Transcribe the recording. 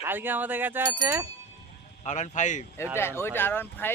আজকে আমাদের কাছে আছে R15। ওইটা R15।